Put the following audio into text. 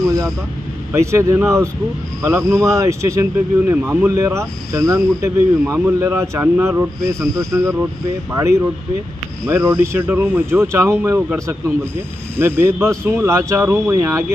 हो जाता, पैसे देना उसको। फलकनुमा स्टेशन पे भी उन्हें मामूल ले रहा, चंदन गुट्टे पे भी मामूल ले रहा, चांदना रोड पे, संतोष नगर रोड पे, पहाड़ी रोड पे। मैं रोडी शीटर हूँ, मैं जो चाहूँ मैं वो कर सकता हूँ, बल्कि मैं बेबस हूँ, लाचार हूँ। मैं यहाँ आके।